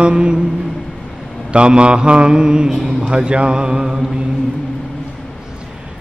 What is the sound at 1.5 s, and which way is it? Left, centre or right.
Mantra, right.